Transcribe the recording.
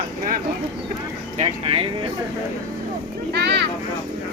แตกหายเลย ตา